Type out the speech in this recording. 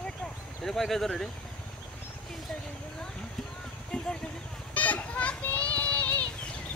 এটা কয় কেজি ধরে রে? 3-4 কেজি। 3-4 কেজি।